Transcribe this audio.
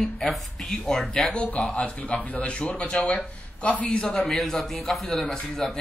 NFT और Diego का आजकल काफी ज्यादा शोर मचा हुआ है, काफी ज्यादा मेल्स आती हैं, काफी ज्यादा मैसेजेस आते हैं।